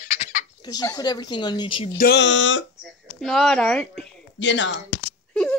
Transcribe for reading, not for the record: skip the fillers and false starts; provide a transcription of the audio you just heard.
Because you put everything on YouTube. Duh. No, I don't. Yeah, nah.